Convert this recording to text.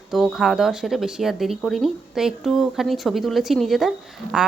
তো খাওয়া দাওয়া সেরে বেশি আর দেরি করিনি, তো একটুখানি ছবি তুলেছি নিজেদের। আর।